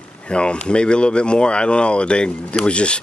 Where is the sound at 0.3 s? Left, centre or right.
Left.